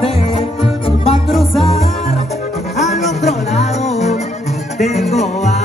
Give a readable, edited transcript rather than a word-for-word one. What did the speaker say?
Pa' cruzar al otro lado tengo.